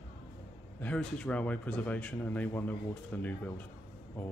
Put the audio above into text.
The Heritage Railway Preservation, and they won the award for the new build, or